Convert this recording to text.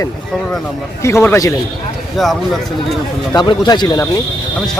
খবর পাই না আমরা। কি খবর পাইছিলেন? যে আগুন লাগছে নাকি এরকম শুনলাম। তারপরে কোথায় ছিলেন আপনি? আমি।